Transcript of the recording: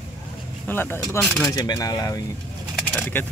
Lah tak itu kan bulan sampe Nala wingi. Tak tiga.